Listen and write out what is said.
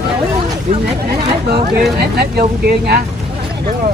Đi nép vô kia, nép vô kia nha.